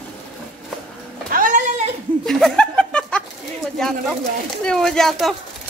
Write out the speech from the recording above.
Dia mau jatuh. Dia mau jatuh.